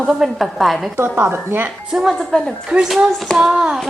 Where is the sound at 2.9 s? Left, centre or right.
Centre.